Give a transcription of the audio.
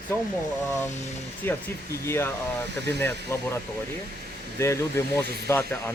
В цій автівці є кабінет лабораторії, де люди можуть здати.